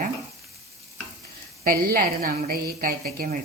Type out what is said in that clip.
അപ്പം എല്ലാവരും നമ്മുടെ ഈ കയ്പ്പയ്ക്ക.